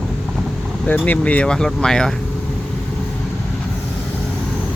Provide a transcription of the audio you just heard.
เดินนิ่มดีวะรถใหม่วะ